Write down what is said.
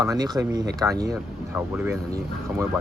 อนนั้นนี้เคยมีเหตุการณ์อย่างนี้แถวบริเวณแถวนี้ขโมยบ่อย